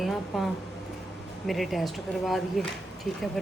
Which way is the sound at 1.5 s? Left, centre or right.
Centre.